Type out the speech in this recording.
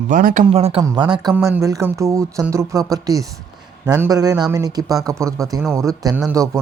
வணக்கம் வணக்கம் வணக்கம் and welcome to Chandru properties. நண்பர்களே, நாம் இன்றைக்கி பார்க்க போகிறது பார்த்திங்கன்னா ஒரு தென்னந்தோப்பு.